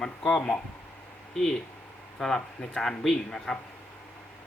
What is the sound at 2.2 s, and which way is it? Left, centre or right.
Speech, centre.